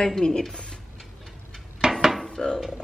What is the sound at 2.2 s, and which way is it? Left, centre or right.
Dishes, left.